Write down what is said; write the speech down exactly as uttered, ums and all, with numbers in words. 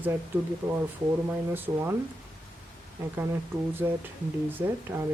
Z to the power four minus one, এখানে to Z D Z R.